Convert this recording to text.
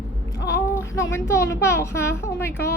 อ๋อ น้องเป็นโจรหรือเปล่าคะ Oh my god.